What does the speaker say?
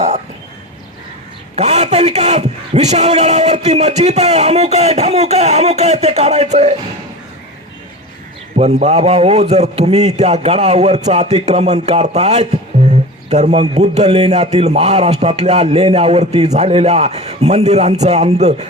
का आता विकास? विशालगडावरती मस्जिद आहे, अमुक आहे, ढमुक आहे, अमुक आहे, ते काढायचंय. पण बाबा हो, जर तुम्ही त्या गडावरचं अतिक्रमण काढतायत तर मग बुद्ध लेण्यातील महाराष्ट्रातल्या लेण्यावरती झालेल्या मंदिरांचं.